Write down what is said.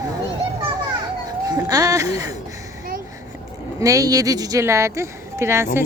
Ah. Ne yedi cücelerdi? Prenses.